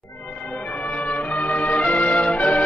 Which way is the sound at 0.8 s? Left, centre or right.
Left.